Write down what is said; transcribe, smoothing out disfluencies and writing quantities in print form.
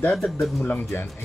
Dadagdag mo lang dyan ay